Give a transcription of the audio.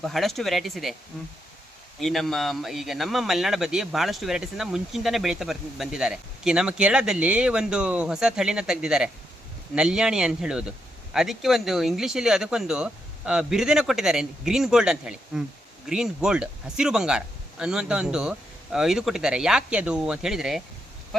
ಬಹಳಷ್ಟು ವೆರೈಟೀಸ್ ಇದೆ. ಈಗ ನಮ್ಮ ಮಲೆನಾಡು ಬದಿ ಬಹಳಷ್ಟು ವೆರೈಟೀಸ್ ಮುಂಚಿಂದಾನೇ ಬೆಳೀತಾ ಬಂದಿದ್ದಾರೆ. ನಮ್ಮ ಕೇರಳದಲ್ಲಿ ಒಂದು ಹೊಸ ತಳಿನ ತೆಗೆದಿದ್ದಾರೆ, ನಲ್ಯಾಣಿ ಅಂತ ಹೇಳುವುದು. ಅದಕ್ಕೆ ಒಂದು ಇಂಗ್ಲೀಷಲ್ಲಿ ಅದಕ್ಕೊಂದು ಬಿರುದನ್ನ ಕೊಟ್ಟಿದ್ದಾರೆ, ಗ್ರೀನ್ ಗೋಲ್ಡ್ ಅಂತ ಹೇಳಿ. ಗ್ರೀನ್ ಗೋಲ್ಡ್, ಹಸಿರು ಬಂಗಾರ ಅನ್ನುವಂಥ ಒಂದು ಇದು ಕೊಟ್ಟಿದ್ದಾರೆ. ಯಾಕೆ ಅದು ಅಂತ ಹೇಳಿದ್ರೆ,